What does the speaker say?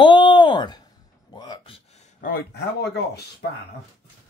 Lord! Works. Right, have I got a spanner?